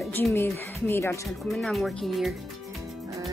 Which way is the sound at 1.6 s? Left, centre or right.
Centre.